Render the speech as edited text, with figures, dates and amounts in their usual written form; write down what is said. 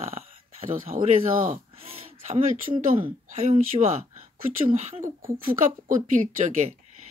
나도 서울에서 3월 충동 화용시와 구층 한국 국악꽃 필 적에.